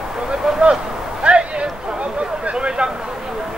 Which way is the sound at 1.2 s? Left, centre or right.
Right.